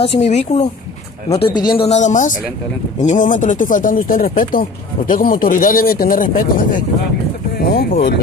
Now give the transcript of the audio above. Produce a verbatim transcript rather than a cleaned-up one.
Hacia mi vehículo. No estoy pidiendo nada más. Adelante, adelante. En ningún momento le estoy faltando a usted el respeto. Usted como autoridad debe tener respeto, jefe. No, pues.